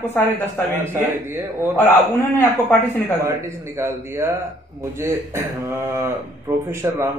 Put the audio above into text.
सारे दस्तावेज दिए और उन्होंने आपको पार्टी से निकाल दिया। पार्टी से निकाल दिया मुझे। प्रोफेसर राम।